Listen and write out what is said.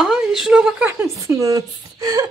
Ay şuna bakar mısınız?